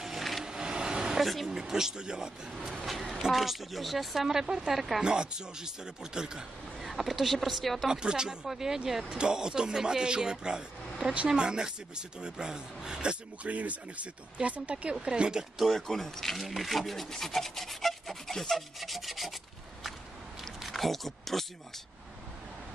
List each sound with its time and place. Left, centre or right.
0.0 s a sound: centre
0.5 s a sound: centre
1.2 s a sound: centre
1.6 s speech: centre
2.8 s speech: centre
4.7 s speech: centre
5.0 s speech: right
6.8 s speech: centre
7.9 s speech: centre
13.5 s speech: right
15.7 s speech: centre
18.8 s rub: centre
20.6 s speech: centre